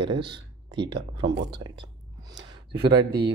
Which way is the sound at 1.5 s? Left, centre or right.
Centre.